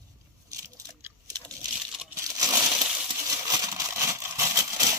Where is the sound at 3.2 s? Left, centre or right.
Right.